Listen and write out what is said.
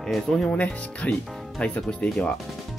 その辺をね、しっかり対策していけば、